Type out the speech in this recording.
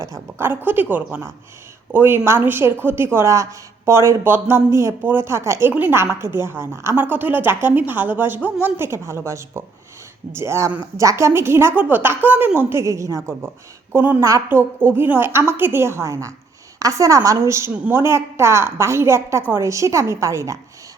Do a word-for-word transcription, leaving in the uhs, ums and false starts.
থাকবো, কারো ক্ষতি করব না। ওই মানুষের ক্ষতি করা, পরের বদনাম নিয়ে পড়ে থাকা, এগুলি না আমাকে দেওয়া হয় না। আমার কথা হলো, যাকে আমি ভালোবাসবো মন থেকে ভালোবাসবো, যাকে আমি ঘৃণা করব তাকেও আমি মন থেকে ঘৃণা করব। কোনো নাটক অভিনয় আমাকে দিয়ে হয় না। আছে না মানুষ মনে একটা বাহিরে একটা করে, সেটা আমি পারি না।